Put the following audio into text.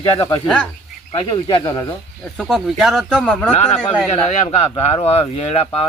વિચાર તો કશું હે? નહીં. કશું વિચારતો નતો. શું કોક વિચારો જ છો હમણાં? ના ના, કોઈ વિચાર નથી. એમ કા હારું હવે વેડા પાવા.